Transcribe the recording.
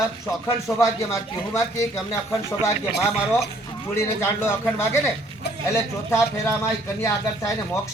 અખંડ સૌભાગ્ય માગતી. હું માગતી કે અમને અખંડ સૌભાગ્ય, માં મારો ચૂડીને ચાંદલો અખંડ માગે ને, એટલે ચોથા ફેરામાં એ કન્યા આગળ થાય ને મોક્ષ.